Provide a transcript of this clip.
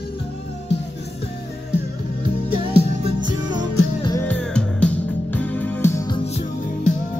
Love is there, yeah, but you don't care. But you know.